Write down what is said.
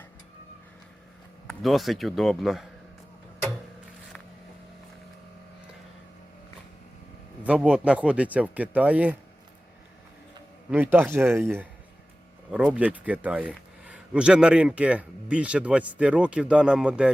Досить удобно. Завод знаходиться в Китаї. Ну і також і роблять в Китаї. Вже на ринку більше 20 років дана модель.